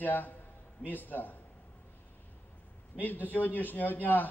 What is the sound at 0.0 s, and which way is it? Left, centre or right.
A man's voice, left.